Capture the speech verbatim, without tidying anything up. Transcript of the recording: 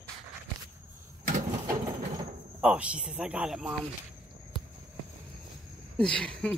Oh, she says, I got it, Mom.